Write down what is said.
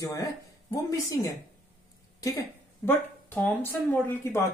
जो है वो मिसिंग है, ठीक है। But Thomson model की बात।